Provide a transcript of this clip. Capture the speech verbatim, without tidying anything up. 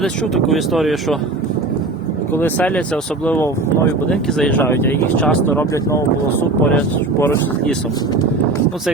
Десь чув таку історію, що коли селяться, особливо в нові будинки заїжджають, а їх часто роблять нову полосу поруч, поруч з лісом. Ну, це.